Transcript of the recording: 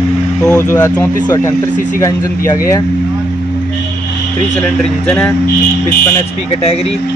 तो जो है 3478 सीसी का इंजन दिया गया है, 3 सिलेंडर इंजन है, 55 HP category.